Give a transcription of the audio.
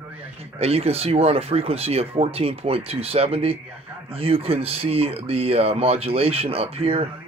And you can see we're on a frequency of 14.270. You can see the modulation up here.